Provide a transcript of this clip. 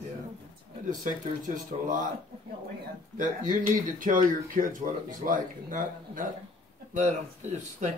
Yeah, I just think there's just a lot that you need to tell your kids what it was like and not let them just think.